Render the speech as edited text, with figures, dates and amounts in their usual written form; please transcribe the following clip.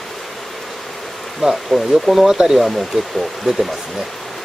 まあ、この横のあたりはもう結構出てますね。